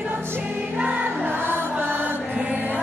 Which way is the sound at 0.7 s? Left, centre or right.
Right.